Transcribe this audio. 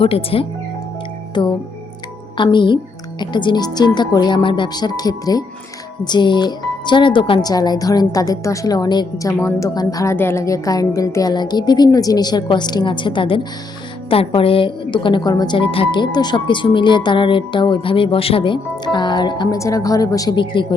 ঘটেছে। তো আমি একটা জিনিস চিন্তা করি আমার ব্যবসার ক্ষেত্রে, যে যারা দোকান চালায় ধরেন তাদের তো আসলে অনেক, যেমন দোকান ভাড়া দেওয়া লাগে, কারেন্ট বিল দেওয়া লাগে, বিভিন্ন জিনিসের কস্টিং আছে তাদের। তারপরে দোকানে কর্মচারী থাকে, তো সব কিছু মিলিয়ে তারা রেটটাও ওইভাবেই বসাবে। আর আমরা যারা ঘরে বসে বিক্রি করি।